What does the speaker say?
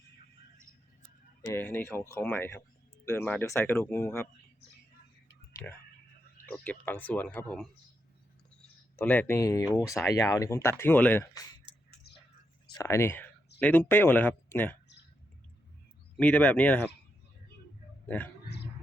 นี่ของใหม่ครับ เดินมาเดี๋ยวใส่กระดูกงูครับ เนี่ย ก็เก็บบางส่วนครับผม ตอนแรกนี่โอ้สายยาวนี่ผมตัดทิ้งหมดเลยนะ สายนี่เละตุ้มเป๊ะหมดเลยครับ เนี่ย มีแต่แบบนี้นะครับ เนี่ย